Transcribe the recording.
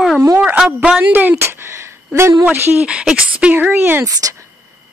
More abundant than what he experienced.